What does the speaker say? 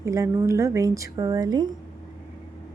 ఇలా నూనెలో వేయించుకోవాలి.